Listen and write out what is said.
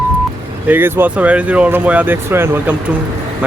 Hey guys, what's up? Here is your Arnab Extra and welcome to my